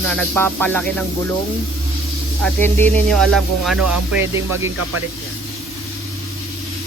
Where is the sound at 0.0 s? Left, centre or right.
Centre.